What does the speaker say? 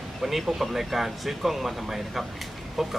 วันนี้พบกับรายการซื้อกล้องมาทำไมนะครับ พบกับ